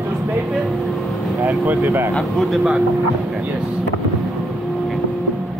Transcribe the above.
Just tape it. And put the back. And put the back. Okay. Yes. Okay.